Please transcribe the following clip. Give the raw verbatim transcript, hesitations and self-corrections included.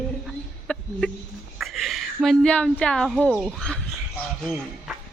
म्हणजे आमच्या आहो. आहो.